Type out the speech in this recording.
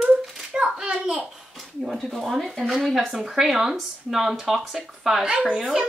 Go on it. You want to go on it? And then we have some crayons, non-toxic, 5 crayons.